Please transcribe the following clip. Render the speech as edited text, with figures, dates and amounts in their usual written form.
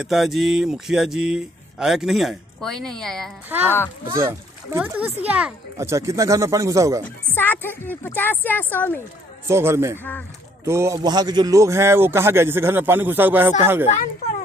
नेताजी, मुखिया जी आया कि नहीं आए? कोई नहीं आया है। हाँ। अच्छा, बहुत घुस गया है। अच्छा, कितना घर में पानी घुसा होगा? 60, 50 या 100 में। 100 घर में। हाँ। तो अब वहाँ के जो लोग हैं वो कहाँ गए? जैसे घर में पानी घुसा हुआ है वो कहाँ गए? बांध पर।